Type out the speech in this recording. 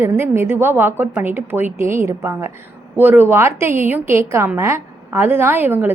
இருந்து மெதுவாக walk out பண்ணிட்டு போயிட்டே இருப்பாங்க. ஒரு வார்த்தையையும் கேட்காம. அதுதான் இவங்களுக்கு.